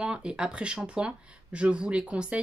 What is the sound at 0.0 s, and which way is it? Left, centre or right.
Speech, centre.